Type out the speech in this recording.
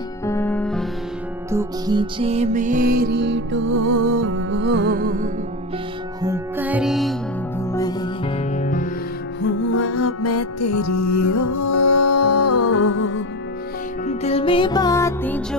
तू खींचे मेरी डोर, हूँ करीब मैं, हूँ अब मैं तेरी ओर। दिल में बातें जो।